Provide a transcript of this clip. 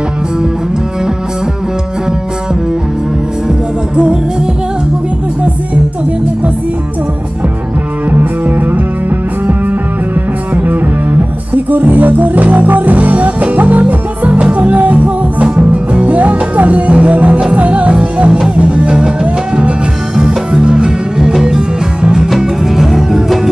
Miraba correr el agua bien despacito, bien despacito. Y corría, corría, corría, como mis pensamientos lejos. Pregunto al río, ¿dónde estarás, vida mía?